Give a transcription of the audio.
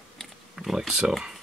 Like so.